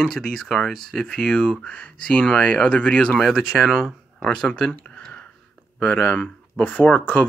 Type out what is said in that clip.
Into these cars if you seen my other videos on my other channel or something. But before